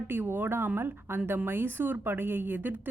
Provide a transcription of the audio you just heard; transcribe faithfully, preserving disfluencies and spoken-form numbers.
ஓடாமல் அந்த மைசூர் படையை எதிர்த்து.